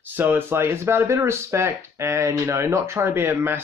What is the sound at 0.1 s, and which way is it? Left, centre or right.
Speech, right.